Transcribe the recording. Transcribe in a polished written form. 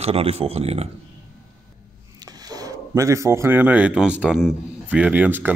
Gaan na die volgende ene. Met die volgende ene het ons dan weer eens.